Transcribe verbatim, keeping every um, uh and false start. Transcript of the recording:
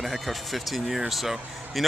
Been a head coach for fifteen years, so he knows.